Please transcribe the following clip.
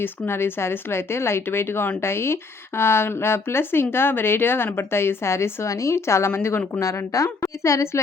తీసుకున్నారు. ఈ శారీస్లో అయితే లైట్ వెయిట్గా ఉంటాయి. ప్లస్ ఇంకా వెరైటీగా కనపడతాయి ఈ శారీస్ అని చాలామంది కొనుక్కున్నారంట. ఈ శారీస్లో.